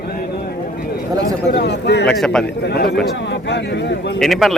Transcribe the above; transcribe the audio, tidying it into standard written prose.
1,10,000. ముందుకు కొంచెం. ఎన్ని పనులు?